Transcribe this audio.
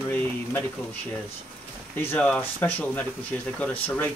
Medical shears. These are special medical shears. They've got a serrated.